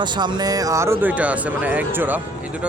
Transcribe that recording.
সামনে আরো দুইটা আছে, মানে এক জোড়া। এই দুটো।